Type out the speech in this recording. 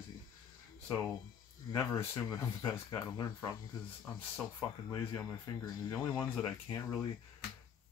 So never assume that I'm the best guy to learn from, because I'm so fucking lazy on my fingering. The only ones that I can't really